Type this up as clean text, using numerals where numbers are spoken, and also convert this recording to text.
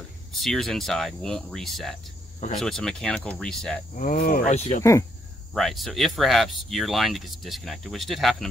Sears inside won't reset. Okay. So it's a mechanical reset. Oh, for it. Right. So if perhaps your line gets disconnected, which did happen to